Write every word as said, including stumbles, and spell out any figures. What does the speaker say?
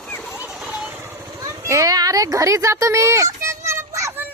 ए अरे, घरी जा तुम्ही.